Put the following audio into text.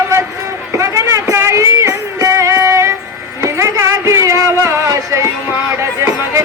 ಮಗನ ತಾಯಿ ಎಂದೆ, ನಿನಗಾಗಿ ಯಾವ ಆಶೆಯು ಮಾಡದೆ ಮಗನ.